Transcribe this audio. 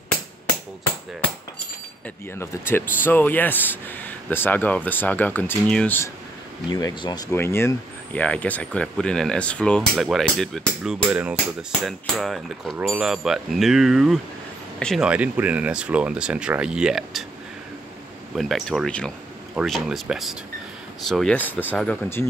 Holds it there at the end of the tip. So yes, the saga of the saga continues. New exhaust going in. Yeah, I guess I could have put in an S-Flow like what I did with the Bluebird and also the Sentra and the Corolla, but no. Actually, no, I didn't put in an S-Flow on the Sentra yet. Went back to original. Original is best. So yes, the saga continues.